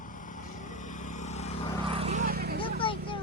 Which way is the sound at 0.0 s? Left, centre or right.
Left.